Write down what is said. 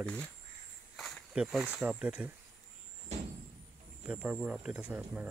गाड़ी है। पेपर इसका अपडेट है, পেপাৰবোৰ আপডেট আছে আপোনাৰ।